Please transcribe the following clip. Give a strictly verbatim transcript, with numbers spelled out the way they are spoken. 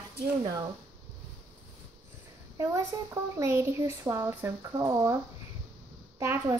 You know. There was a cold lady who swallowed some coal. That was.